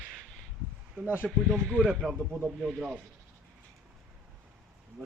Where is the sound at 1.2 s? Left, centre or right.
Centre.